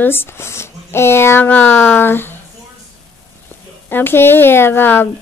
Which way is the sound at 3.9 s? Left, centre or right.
Left.